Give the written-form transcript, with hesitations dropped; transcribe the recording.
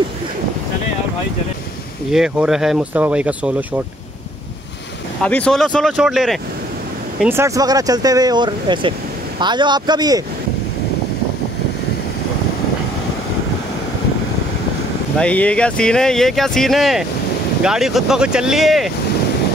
चले यार भाई चले। ये हो रहा है मुस्तफ़ा भाई का सोलो शॉट। अभी solo solo shot ले रहे हैं, इंसर्ट्स वगैरह चलते हुए और ऐसे। आ जाओ, आपका भी है भाई। ये क्या सीन है, ये क्या सीन है, गाड़ी खुद ब खुद चल रही है।